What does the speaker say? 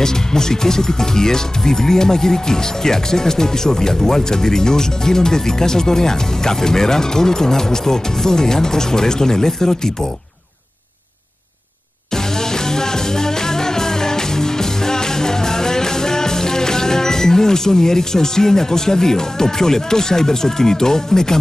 Μουσικές επιτυχίες, βιβλία μαγειρικής και αξέχαστα επεισόδια του Al Jazeera News γίνονται δικά σας δωρεάν. Κάθε μέρα, όλο τον Αύγουστο, δωρεάν προσφορές στον ελεύθερο τύπο. Νέο Sony Ericsson C902, το πιο λεπτό cybershot κινητό με